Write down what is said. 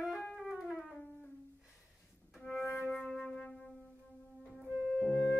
(no speech)